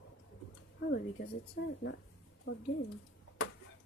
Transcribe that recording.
Probably because it's not plugged in.